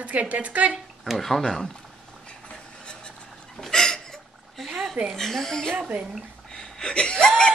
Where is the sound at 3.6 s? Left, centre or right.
Centre.